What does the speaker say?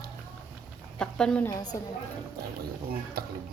Takpan mo na. Saan? Ayoko taklob.